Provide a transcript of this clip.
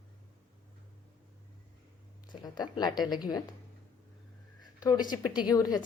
चला आता लाटायला घेऊयात. थोडीशी पिठी घेऊन ह्याचं.